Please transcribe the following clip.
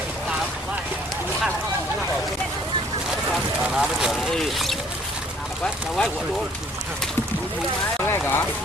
แรกเหรอ?